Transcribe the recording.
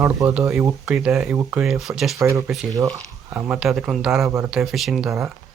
ನೋಡ್ಬೋದು, ಈ ಹುಕ್ ಇದೆ. ಈ hook just 5 rupees ಇದು. ಮತ್ತೆ ಅದಕ್ಕೊಂದು ದಾರ ಬರುತ್ತೆ, ಫಿಶಿಂಗ್ ದಾರ.